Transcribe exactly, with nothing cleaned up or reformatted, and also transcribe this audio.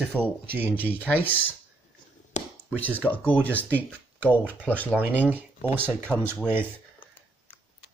Beautiful G and G case, which has got a gorgeous deep gold plush lining. Also comes with